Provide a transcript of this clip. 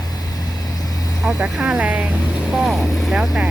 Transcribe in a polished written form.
เอาแต่ค่าแรงก็แล้วแต่